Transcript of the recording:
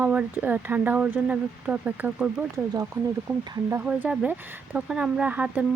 ঠান্ডা হওয়ার জন্য আমি একটু অপেক্ষা করব। তো যখন এরকম ঠান্ডা হয়ে যাবে তখন আমরা হাতের